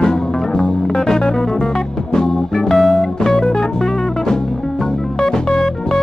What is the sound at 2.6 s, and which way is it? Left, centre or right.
Music, centre.